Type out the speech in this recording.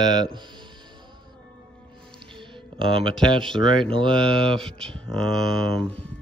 Attach the right and the left.